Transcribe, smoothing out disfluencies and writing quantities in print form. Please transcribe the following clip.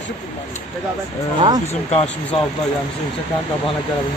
Bizim qarşımıza aldılar, yəni bizim MSK-nın qabağına gələ bilmədik.